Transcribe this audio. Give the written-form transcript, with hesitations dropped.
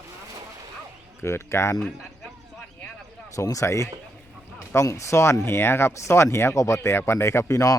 เกิดการ สงสัย ต้องซ่อนแหครับ ซ่อนแหก็บ่แตกปานใดครับพี่น้อง